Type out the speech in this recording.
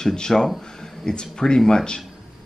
Should show. It's pretty much